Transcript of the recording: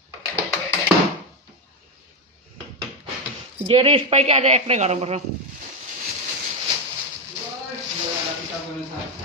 Jerry spiky आज एक्लै घर बस्छ।